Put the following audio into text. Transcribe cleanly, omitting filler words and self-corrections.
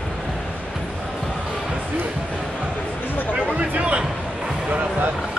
Let's do it. Wait, what are we doing?